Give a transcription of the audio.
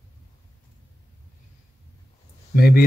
Maybe